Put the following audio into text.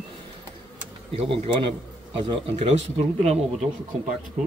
Ich habe einen kleinen, also einen großen Brutraum, aber doch ein kompaktes